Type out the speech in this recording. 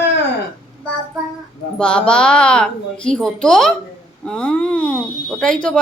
বাবা। বাবা কি হতো? ওটাই তো।